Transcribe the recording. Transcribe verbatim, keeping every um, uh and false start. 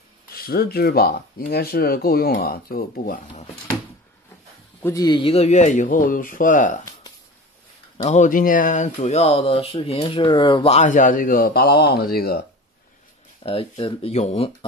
十只吧，应该是够用了，就不管了。估计一个月以后又出来了。然后今天主要的视频是挖一下这个巴拉望的这个，呃呃蛹。